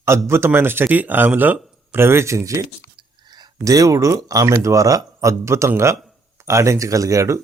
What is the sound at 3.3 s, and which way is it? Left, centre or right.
Speech, right.